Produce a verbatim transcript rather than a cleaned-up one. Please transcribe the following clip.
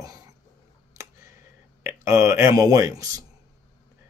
Uh, Ammo Williams.